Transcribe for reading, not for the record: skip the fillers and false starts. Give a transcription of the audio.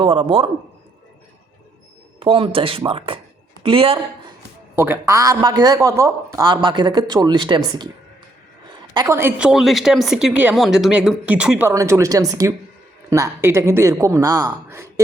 বরাবর 50 mark. Clear? ওকে, আর বাকি থাকে কত? আর বাকি থাকে 40টা এমসিকিউ। এখন এই 40টা এমসিকিউ কি এমন যে তুমি একদম কিছুই পারো না 40টা এমসিকিউ? না, এটা কিন্তু এরকম না।